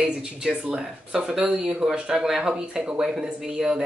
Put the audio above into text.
That you just left. So for those of you who are struggling, I hope you take away from this video that